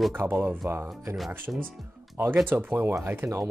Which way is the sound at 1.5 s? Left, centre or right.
Right.